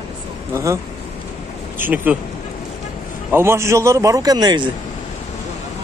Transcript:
Түшүнүктүү. Алмашуу жолдору бар экен негизи.